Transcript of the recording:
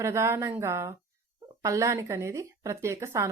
ప్రధానంగా పళ్ళానికి అనేది ప్రత్యేక స్థానం.